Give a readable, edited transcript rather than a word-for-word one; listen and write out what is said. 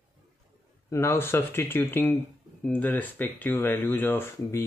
Now substituting the respective values of B